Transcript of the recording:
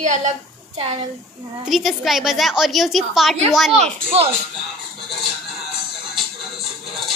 अलग चैनल है, 3 सब्सक्राइबर्स है और ये उसकी पार्ट 1 है। फर्स्ट।